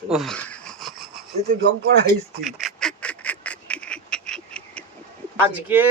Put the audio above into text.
এ তো জং পড়া স্ত্রী। আজকে।